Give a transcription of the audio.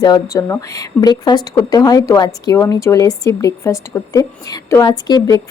যাওয়ার জন্য ব্রেকফাস্ট করতে হয়। তো আজকেও আমি চলে এসেছি ব্রেকফাস্ট করতে। তো আজকে।